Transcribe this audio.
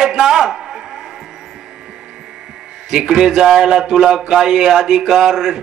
आहेत ना, तिकडे जायला तुला काही अधिकार.